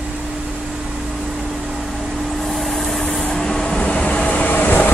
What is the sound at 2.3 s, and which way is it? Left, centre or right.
Vehicle, centre.